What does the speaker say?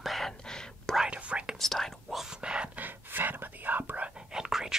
Man, Bride of Frankenstein, Wolfman, Phantom of the Opera, and Creature.